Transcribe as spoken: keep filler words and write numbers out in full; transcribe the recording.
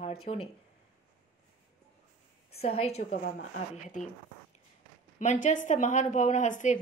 લાભાર્થીઓને સહાય ચૂકવવામાં આવી હતી. મંચસ્થ મહાનુભાવોના હસ્તે.